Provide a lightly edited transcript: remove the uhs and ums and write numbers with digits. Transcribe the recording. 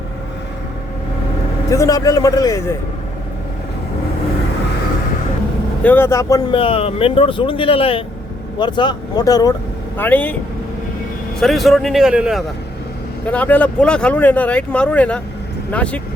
तिथून आपल्याला मटेरियल घ्यायचं आहे. हे बघा, आता आपण मेन रोड सोडून दिलेला आहे, वरचा मोठा रोड, आणि सर्व्हिस रोडने निघालेलो आहे आता, कारण आपल्याला पुला खालून आहे ना, राईट मारून आहे ना नाशिक.